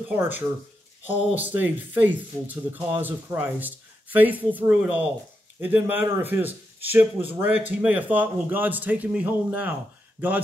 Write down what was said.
Departure, Paul stayed faithful to the cause of Christ, faithful through it all. It didn't matter if his ship was wrecked. He may have thought, well, God's taking me home now. God's